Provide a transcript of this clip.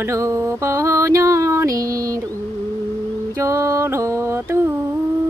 Lô bô nhỏ ni đủ yo lô tu.